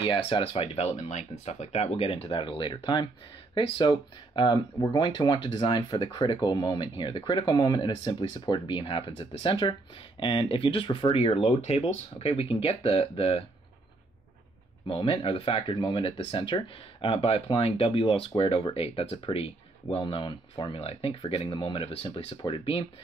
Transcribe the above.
Satisfy development length and stuff like that. We'll get into that at a later time. Okay, so we're going to want to design for the critical moment here. The critical moment in a simply supported beam happens at the center. And if you just refer to your load tables, okay, we can get the moment, or the factored moment at the center, by applying WL squared over 8. That's a pretty well-known formula, I think, for getting the moment of a simply supported beam.